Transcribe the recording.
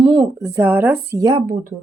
Тому зараз я буду